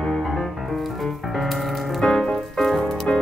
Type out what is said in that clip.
(no speech)